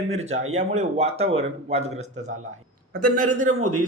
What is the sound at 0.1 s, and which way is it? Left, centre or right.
Speech, right.